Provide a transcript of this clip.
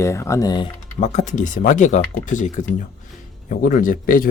안에 막 같은 게 있어요. 마개가 꼽혀져 있거든요. 요거를 이제 빼줘야.